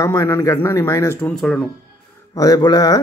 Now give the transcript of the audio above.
Gamma என்னன்னு கேட்டால் நீ -2ன்னு சொல்லணும். அதே போல்.